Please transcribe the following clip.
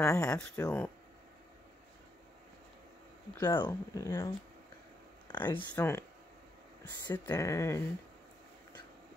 I have to go, you know? I just don't sit there and